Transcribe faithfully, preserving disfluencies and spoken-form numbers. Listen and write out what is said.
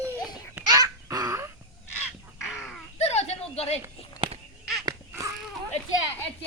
Duro se rod gore. Ecche, ecche.